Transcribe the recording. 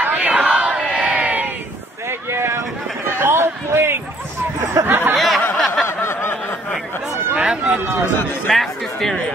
Happy holidays! Thank you. All blinked. Happy holidays. Mass hysteria.